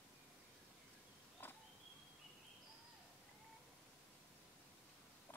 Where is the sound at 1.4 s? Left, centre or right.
Left.